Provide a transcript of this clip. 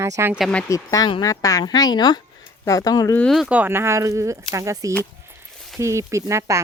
ช่างจะมาติดตั้งหน้าต่างให้เนาะเราต้องรื้อก่อนนะคะรื้อสังกะสี ที่ปิดหน้าต่าง